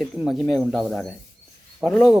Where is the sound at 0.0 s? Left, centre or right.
Centre.